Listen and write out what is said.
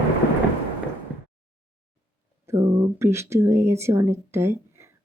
তো বৃষ্টি হয়ে গেছে অনেকটাই।